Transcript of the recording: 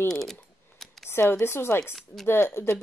So this was like the